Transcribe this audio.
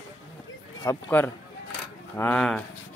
हप कर. हाँ.